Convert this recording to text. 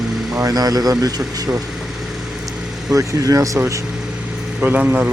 Aynı aileden birçok kişi var. Bu da İkinci Dünya Savaşı. Ölenler.